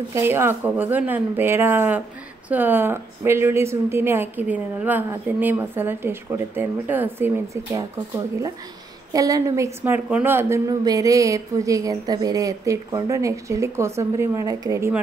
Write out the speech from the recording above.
ಕಾಯಿ ಹಾಕ್ಕೋಬೋದು. ನಾನು ಬೇಡ, ಸೊ ಬೆಳ್ಳುಳ್ಳಿ ಶುಂಠಿನೇ ಹಾಕಿದ್ದೀನಲ್ವ, ಅದನ್ನೇ ಮಸಾಲ ಟೇಸ್ಟ್ ಕೊಡುತ್ತೆ ಅಂದ್ಬಿಟ್ಟು ಹಸಿ ಮೆಣಸಿನ್ಕಾಯಿ ಹಾಕೋಕೆ ಹೋಗಿಲ್ಲ. ಎಲ್ಲನೂ ಮಿಕ್ಸ್ ಮಾಡಿಕೊಂಡು ಅದನ್ನು ಬೇರೆ ಪೂಜೆಗೆ ಅಂತ ಬೇರೆ ಎತ್ತಿಟ್ಕೊಂಡು ನೆಕ್ಸ್ಟ್ ಇಲ್ಲಿ ಕೋಸಂಬರಿ ಮಾಡೋಕ್ಕೆ ರೆಡಿ.